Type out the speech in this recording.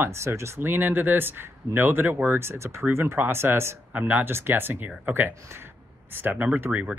So just lean into this, know that it works. It's a proven process. I'm not just guessing here. Okay, step number 3, we're